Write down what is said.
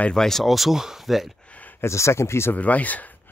Advice also, that as a second piece of advice,